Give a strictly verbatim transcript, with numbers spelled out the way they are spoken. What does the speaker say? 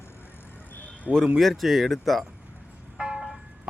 ஒரு முயற்சியை எடுத்தால்.